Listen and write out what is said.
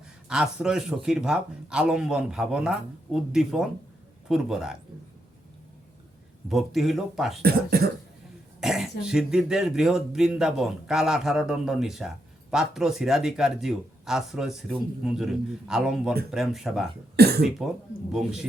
আশ্রয় সখীর ভাব, আলম্বন ভাবনা, উদ্দীপন পূর্বরাগ। ভক্তি হইল পাঁচটা। সিদ্ধির দেশ বৃহৎ বৃন্দাবন, কাল 18 দণ্ড নিশা, পাত্র শ্রীরাধিকার জিউ, আশ্রয় শ্রীমঞ্জুরি, আলম্বন প্রেম সেবা, উদ্দীপন বংশী।